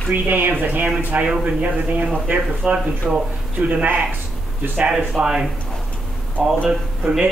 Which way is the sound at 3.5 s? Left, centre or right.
Right.